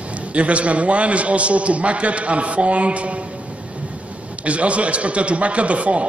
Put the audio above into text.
Investment One is also to market and fund, is also expected to market the fund.